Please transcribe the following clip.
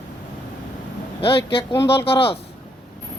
এই কে কোন দল করস?